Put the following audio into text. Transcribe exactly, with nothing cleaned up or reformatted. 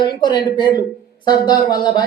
ఇంకో రెండు పేర్లు, సర్దార్ వల్లభాయ్.